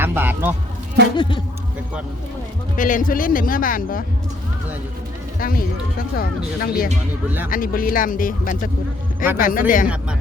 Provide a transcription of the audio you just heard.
3 บาทเนาะ แต่ก่อน ไปเล่นสุรินทร์ในเมื่อบานบ่ เมื่ออยู่ ตั้งนี่ตั้งสอง อันนี้ก็ น้องเบียร์ อันนี้บุรีรัมย์ อันนี้บุรีรัมย์ดิบ้านสกุลเอ้ยบ้านน้ำแดง ครับ